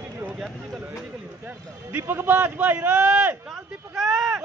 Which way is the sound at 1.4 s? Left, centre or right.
Right.